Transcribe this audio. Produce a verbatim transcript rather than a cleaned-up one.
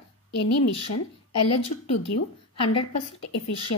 Any machine alleged to give hundred percent efficiency.